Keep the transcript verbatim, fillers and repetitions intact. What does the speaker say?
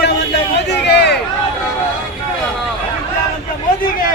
ಮೋದಿಗೆ, ಮೋದಿಗೆ.